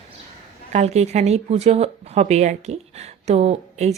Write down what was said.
কালকে এখানেই পুজো হবে আর কি। তো এই।